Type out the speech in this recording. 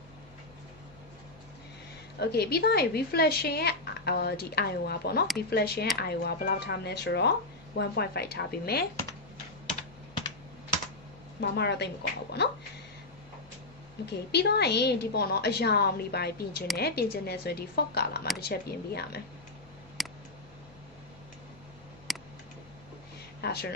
Okay ပြီးတော့ရင် reflection ရဲ့ဒီ IO ပေါ့နော်။ Reflection ရဲ့ IO ဘယ်လောက်ထားမလဲဆိုတော့1.5ထားပေးမယ်။မမတော့တိတ်မကွာဘူးပေါ့နော်။ Okay ပြီးတော့ရင်ဒီပေါ့နော်အရောင်တွေပါပြင်ချင်တယ်ပြင်ချင်တယ်ဆိုရင်ဒီ fog color မှာတစ်ချက်ပြင်ပေးရမယ်။ဒါဆိုရင်